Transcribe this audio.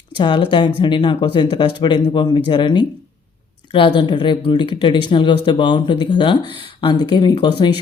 చాలా thanks అండి, నా కోసం ఇంత కష్టపడి ఎందుకు పంపించారని రాజు అంటాడు. రేపు గుడికి ట్రెడిషనల్గా వస్తే బాగుంటుంది కదా, అందుకే మీకోసం ఈ